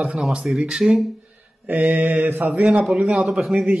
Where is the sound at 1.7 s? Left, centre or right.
Right.